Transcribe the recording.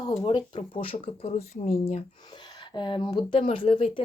Говорить про пошуки порозуміння. Буде, можливо, йти.